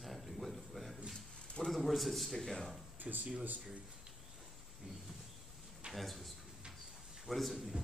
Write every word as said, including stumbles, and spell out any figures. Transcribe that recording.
Happening? What, what happens? What are the words that stick out? Casuistry. Mm-hmm. Casuistry. Yes. What does it mean?